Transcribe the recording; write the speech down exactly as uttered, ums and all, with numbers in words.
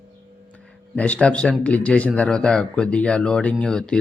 Next option click చేసిన తర్వాత కొద్దిగా లోడింగ్.